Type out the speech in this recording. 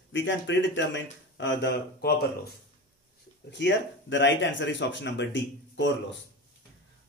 We can predetermine the copper loss. Here the right answer is option number D, core loss.